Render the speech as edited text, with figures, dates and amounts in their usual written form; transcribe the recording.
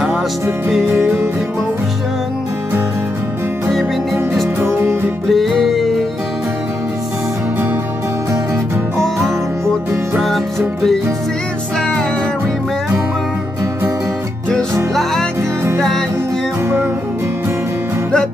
I still feel the emotion, even in this lonely place. Old photographs and faces I remember, just like a dying ember that